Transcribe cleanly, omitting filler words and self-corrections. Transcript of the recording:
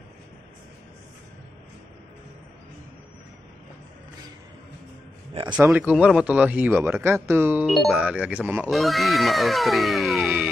Ya, assalamualaikum warahmatullahi wabarakatuh. Balik lagi sama Maul di Maul Street.